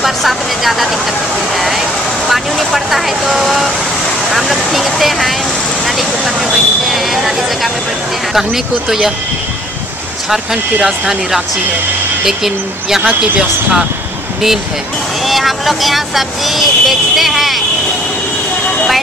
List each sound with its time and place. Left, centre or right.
0.0 s speech: centre
2.7 s speech: centre
10.3 s speech: centre
13.4 s speech: centre
15.2 s speech: centre